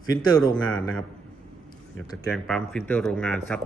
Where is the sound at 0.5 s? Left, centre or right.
Centre.